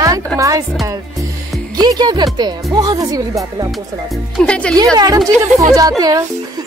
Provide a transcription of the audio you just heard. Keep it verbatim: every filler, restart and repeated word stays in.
Myself. ये क्या करते हैं, बहुत हंसी वाली बात है, मैं आपको सुनाती हूँ। मैं चली ये मैडम जी जब सो जाते हैं।